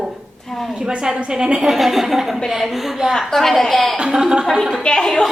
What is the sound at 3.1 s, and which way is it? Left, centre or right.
Speech, centre.